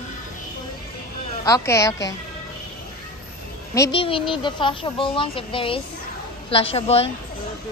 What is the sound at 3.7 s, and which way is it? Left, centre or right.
A child's voice, centre.